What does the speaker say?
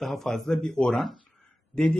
Daha fazla bir oran. Dediğim